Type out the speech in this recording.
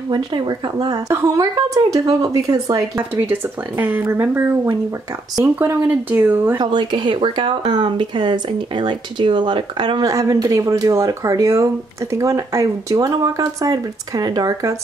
When did I work out last? Home workouts are difficult because like you have to be disciplined and remember when you work out. I think what I'm gonna do, probably like a HIIT workout, because I like to do a lot of, I haven't been able to do a lot of cardio. I think I do want to walk outside, but it's kind of dark outside.